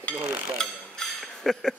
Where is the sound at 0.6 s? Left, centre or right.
Centre.